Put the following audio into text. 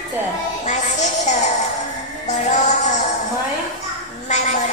My sister, brother. My. My.